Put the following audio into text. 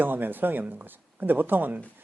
경험해도 소용이 없는 거죠. 근데 보통은